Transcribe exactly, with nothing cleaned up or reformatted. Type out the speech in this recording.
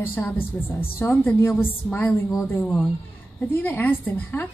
Shabbos with us. Shalom Daniel was smiling all day long. Adina asked him, how